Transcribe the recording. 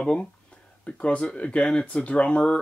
Album, because again it's a drummer.